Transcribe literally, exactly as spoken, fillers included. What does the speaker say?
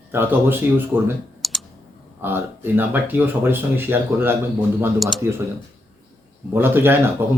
তারা তো অবশ্যই ইউজ করবেন। আর এই নাম্বারটিও সবার সঙ্গে শেয়ার করে রাখবেন, বন্ধুবান্ধব, আত্মীয় স্বজন। বলা তো যায় না কখন।